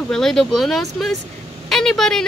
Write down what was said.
Really the Bluenose Moose? Anybody